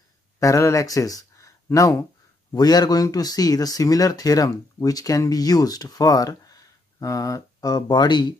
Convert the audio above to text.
parallel axis. Now we are going to see the similar theorem which can be used for a body.